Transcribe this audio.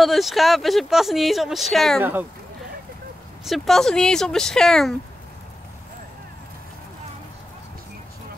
Wat een schapen, ze passen niet eens op mijn scherm. Ze passen niet eens op mijn scherm.